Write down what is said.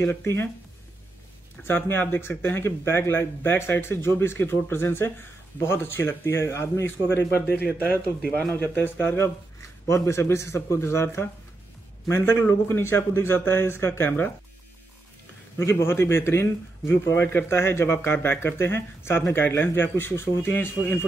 लगती हैं। साथ में आप देख सकते हैं कि बैक साइड से जो भी इसकी रोड प्रेजेंस है बहुत अच्छी लगती है। आदमी इसको अगर एक बार देख लेता है तो दीवाना हो जाता है इस कार का। बहुत बेसब्री से सबको इंतजार था। महिंद्रा के लोगों के नीचे आपको दिख जाता है इसका कैमरा, जो कि बहुत ही बेहतरीन व्यू प्रोवाइड करता है जब आप कार बैक करते हैं। साथ में गाइडलाइंस भी आपको शो होती हैं।